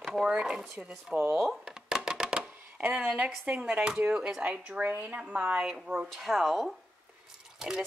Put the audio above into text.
Pour it into this bowl. And then the next thing that I do is I drain my Rotel. In this